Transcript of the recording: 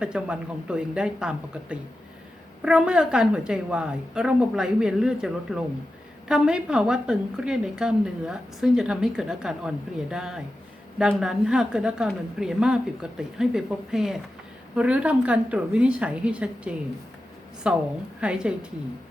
ประจำวันของตัวเองได้ตามปกติ เพราะเมื่ออาการหัวใจวาย ระบบไหลเวียนเลือดจะลดลงทำให้ภาวะตึงเครียดในกล้ามเนื้อ ซึ่งจะทำให้เกิดอาการอ่อนเพลียได้ ดังนั้นหากเกิดอาการอ่อนเพลียมากผิดปกติให้ไปพบแพทย์ หรือทำการตรวจวินิจฉัยให้ชัดเจน 2. หายใจถี่